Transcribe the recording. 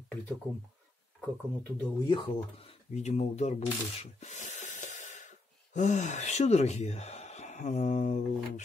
При таком, как оно туда уехало, видимо, удар был большой. Все, дорогие.